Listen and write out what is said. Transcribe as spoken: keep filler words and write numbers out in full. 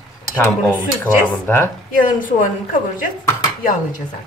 Tam Şimdi bunu olmuş süzeceğiz. Kıvamında. Yağını soğanını kavuracağız. Yağlayacağız artık.